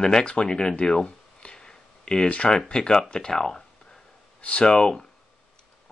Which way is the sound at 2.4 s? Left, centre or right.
Centre.